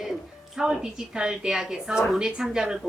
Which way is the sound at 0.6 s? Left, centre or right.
Centre.